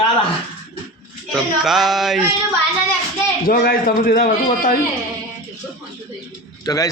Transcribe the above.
તો ગાઈસ, જો ગાઈસ, તમે સીધા બધું બતાવ્યું. તો ગાઈસ.